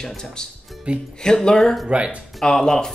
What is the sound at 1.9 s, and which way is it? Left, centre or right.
Speech, right.